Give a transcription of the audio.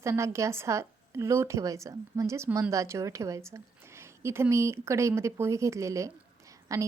त्यांना गॅस हा लो ठेवायचा, म्हणजेच मंद आचेवर ठेवायचा. इथे मी कढईमध्ये पोहे घेतलेले आणि.